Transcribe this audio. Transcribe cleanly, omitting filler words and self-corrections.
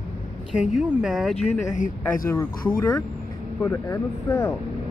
Can you imagine as a recruiter for the NFL?